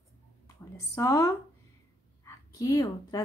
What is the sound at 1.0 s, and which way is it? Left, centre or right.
Speech, centre.